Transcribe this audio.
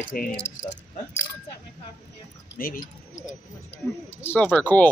Titanium and stuff. Huh? Maybe. Silver, cool.